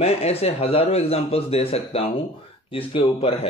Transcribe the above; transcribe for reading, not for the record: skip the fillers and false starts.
मैं ऐसे हजारों एग्जांपल्स दे सकता हूं जिसके ऊपर है।